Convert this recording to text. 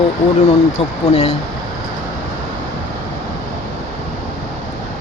오르는 덕분에.